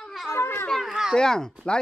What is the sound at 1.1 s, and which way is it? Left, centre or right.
Speech, centre.